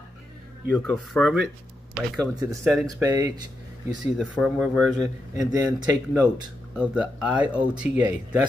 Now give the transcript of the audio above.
You'll confirm it by coming to the settings page. You see the firmware version, and then take note of the IOTA.